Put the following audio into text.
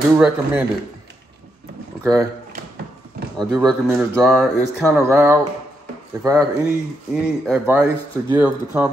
Do recommend it. Okay, I do recommend the dryer. It's kind of loud. If I have any advice to give the company,